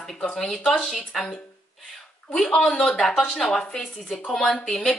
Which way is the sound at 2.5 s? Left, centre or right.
Centre.